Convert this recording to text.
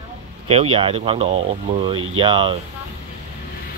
Kéo dài tới khoảng độ 10 giờ.